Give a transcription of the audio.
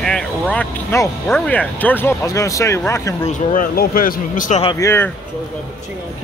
At Rock, no, where are we at? George Lopez. I was gonna say Rock and Brews, but we're at Lopez with Mr. Javier. George Lopez.